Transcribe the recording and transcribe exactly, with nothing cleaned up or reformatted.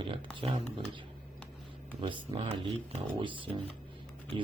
Октябрь, весна, літо, осінь. І